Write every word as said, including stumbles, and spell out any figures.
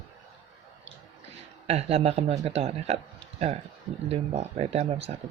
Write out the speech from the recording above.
อ่ะ เรามาคำนวณกันต่อนะครับ อ่ะลืมบอกเลยแต้มรวมสาม